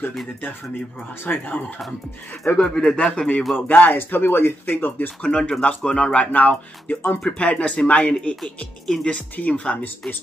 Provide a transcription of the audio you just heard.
Gonna be the death of me, bro. I swear down, fam. It's gonna be the death of me. But guys, tell me what you think of this conundrum that's going on right now. The unpreparedness in this team, fam, is